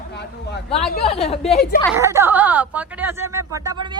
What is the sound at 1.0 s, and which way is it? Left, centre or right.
Speech, centre.